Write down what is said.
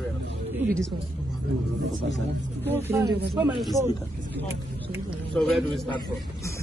Who be this one? Where my phone? So where do we start from?